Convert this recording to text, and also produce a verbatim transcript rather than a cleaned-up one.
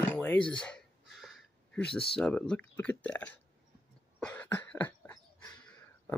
Anyways, is here's the sub. Look, look at that.